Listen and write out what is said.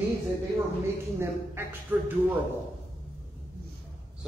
Means that they were making them extra durable.